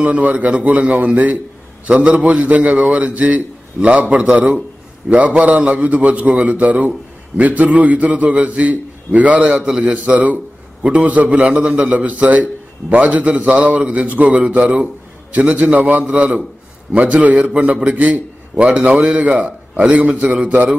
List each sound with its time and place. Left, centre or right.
0.0 s a man's voice: right
16.0 s a man's voice: centre
16.9 s a man's voice: right